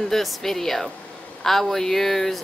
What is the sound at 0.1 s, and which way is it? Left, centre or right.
Speech, centre.